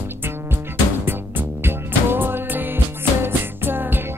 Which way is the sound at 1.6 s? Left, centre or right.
Right.